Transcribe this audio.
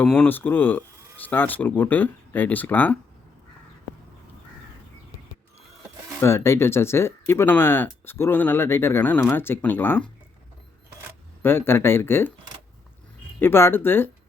3 screw star screw போட்டு tight வச்சுக்கலாம். இப்போ டைட் வச்சாச்சு. இப்போ நம்ம ஸ்க்ரூ வந்து நல்லா டைட்டாக இருக்கான்னு நம்ம செக் பண்ணிக்கலாம். இப்போ கரெக்டாக இருக்குது. இப்போ அடுத்து